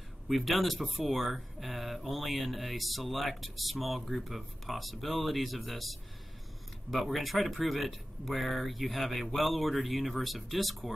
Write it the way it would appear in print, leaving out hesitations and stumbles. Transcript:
We've done this before, only in a select small group of possibilities of this, but we're going to try to prove it where you have a well-ordered universe of discourse.